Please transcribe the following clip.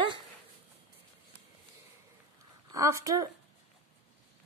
After.